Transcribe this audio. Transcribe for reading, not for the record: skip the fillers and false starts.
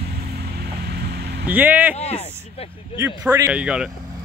Yes! Nice, you You pretty. Yeah, you got it.